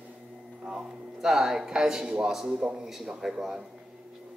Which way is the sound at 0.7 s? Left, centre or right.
Centre.